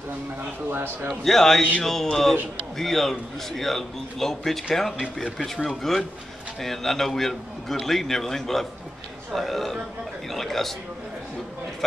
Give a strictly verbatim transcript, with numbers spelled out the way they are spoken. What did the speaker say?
And for the last out. Yeah, I, you know, uh, he, uh, he had a low pitch count, and he had pitched real good. And I know we had a good lead and everything, but I, uh, you know, like I, with the